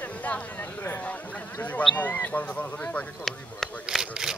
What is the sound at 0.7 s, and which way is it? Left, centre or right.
Speech, left.